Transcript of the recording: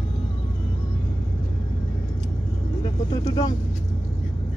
Udah foto itu dong.